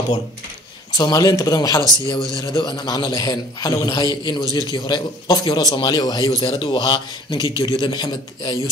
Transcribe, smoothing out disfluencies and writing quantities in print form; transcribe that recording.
Habboon? Soomaalida inta badan waxaa la siiyaa wasaarado aan macno lahayn. Waxaan ognahay in wasiirkii hore, qofkii hore Soomaaliya oo hayay wasaaradda uu ahaa ninkii geeriyooday, Maxamed.